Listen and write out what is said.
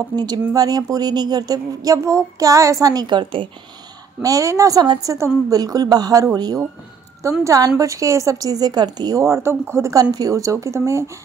अपनी जिम्मेवारियां पूरी नहीं करते, या वो क्या ऐसा नहीं करते। मेरे ना समझ से तुम बिल्कुल बाहर हो रही हो। तुम जानबूझ के ये सब चीज़ें करती हो और तुम खुद कंफ्यूज हो कि तुम्हें।